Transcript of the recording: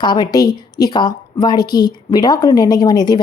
కాబట్టి ఇక వాడికి విడాకుల నిర్ణయం అనేది.